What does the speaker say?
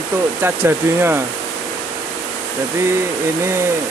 Untuk cat jadinya. Jadi ini.